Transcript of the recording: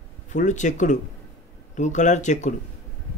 Full చెక్కుడు, 2 colour చెక్కుడు.